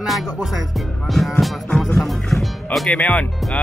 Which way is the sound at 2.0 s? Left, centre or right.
Centre.